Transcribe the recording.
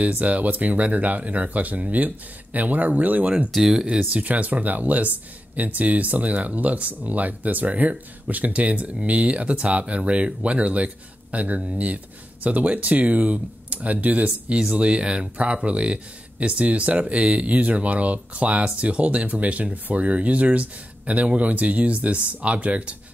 Is what's being rendered out in our collection view. And what I really want to do is to transform that list into something that looks like this right here, which contains me at the top and Ray Wenderlich underneath. So the way to do this easily and properly is to set up a user model class to hold the information for your users. And then we're going to use this object.